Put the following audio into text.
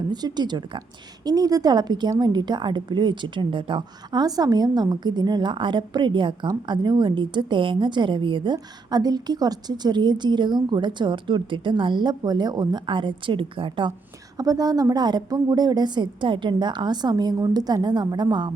ഒന്ന് ചുറ്റിച്ചു കൊടുക്കാം. ഇനി ഇത് തിളപ്പിക്കാൻ വേണ്ടിയിട്ട് അടുപ്പിൽ വെച്ചിട്ടുണ്ട് കേട്ടോ. ആ സമയം നമുക്ക് ഇതിനുള്ള അരപ്പ് റെഡിയാക്കാം. അതിന് വേണ്ടിയിട്ട് തേങ്ങ ചിരവിയത് അതിലേക്ക് കുറച്ച് ചെറിയ ജീരകം കൂടെ ചേർത്ത് കൊടുത്തിട്ട് നല്ല പോലെ ഒന്ന് അരച്ചെടുക്കുക കേട്ടോ. അപ്പോൾ അതാ നമ്മുടെ അരപ്പും കൂടെ ഇവിടെ സെറ്റായിട്ടുണ്ട്. ആ സമയം കൊണ്ട് തന്നെ നമ്മുടെ